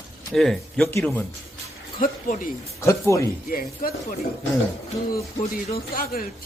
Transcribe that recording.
예, 엿기름은 겉보리. 겉보리. 예, 겉보리. 응. 그 보리로 싹을.